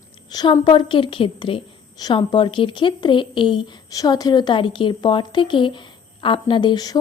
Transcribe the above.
সম্পর্কের ক্ষেত্রে এই 17 তারিখের পর থেকে আপনাদের।